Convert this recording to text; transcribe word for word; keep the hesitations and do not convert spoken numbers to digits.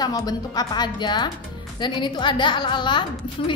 Mau bentuk apa aja. Dan ini tuh ada ala-ala.